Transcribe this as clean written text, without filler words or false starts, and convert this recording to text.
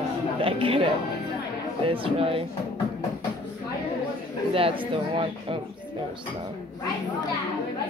That good at this, really. That's the one. Oh, there's the.